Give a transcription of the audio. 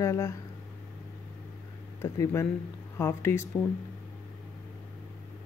डाला, तकरीबन half tea spoon.